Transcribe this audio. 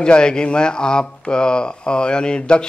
जाएगी। मैं आप यानी दक्ष।